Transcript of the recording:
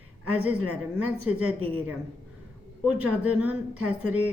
Əzizlərim, mən sizə deyirəm, o cadının təsiri.